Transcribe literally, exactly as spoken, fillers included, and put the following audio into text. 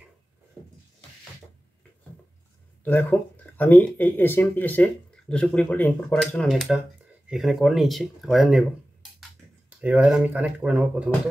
তো দেখো, আমি এই এসএমপিএসে দুশো কুড়ি ভোল্ট ইনপুট করার জন্য আমি একটা এখানে কর নিয়েছি, ওয়্যার নেব। এই ওয়্যার আমি কানেক্ট করে নেবো প্রথমত।